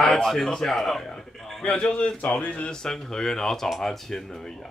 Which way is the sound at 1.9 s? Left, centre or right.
Left.